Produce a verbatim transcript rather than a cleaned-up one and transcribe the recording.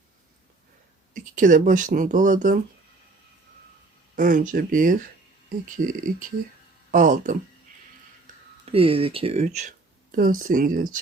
İki kere başını doladım. Önce bir, iki, iki aldım. bir, iki, üç, dört zincir.